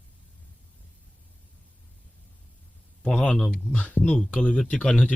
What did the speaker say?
Погано, ну, коли вертикально.